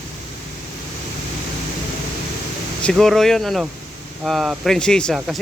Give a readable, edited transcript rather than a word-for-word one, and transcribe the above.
Siguro yun ano, Prinsesa kasi.